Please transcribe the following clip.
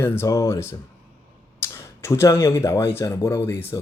그랬어요. 조장이 여기 나와 있잖아. 뭐라고 돼 있어?